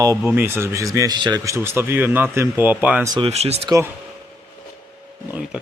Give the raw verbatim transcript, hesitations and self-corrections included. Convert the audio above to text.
Mało było miejsca, żeby się zmieścić, ale jakoś to ustawiłem na tym, połapałem sobie wszystko. No i tak.